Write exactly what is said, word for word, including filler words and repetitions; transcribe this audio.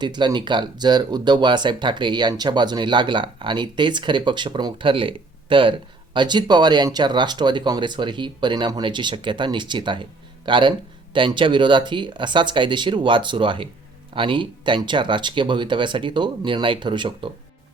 तिथला निकाल जर उद्धव बाळासाहेब ठाकरे यांच्या बाजूने लागला आणि तेच खरे पक्षप्रमुख ठरले, तर अजित पवार यांच्या राष्ट्रवादी काँग्रेसवरही परिणाम होण्याची शक्यता निश्चित आहे, कारण त्यांच्या विरोधातही असाच कायदेशीर वाद सुरू आहे आणि त्यांच्या राजकीय भवितव्यासाठी तो निर्णायक ठरू शकतो.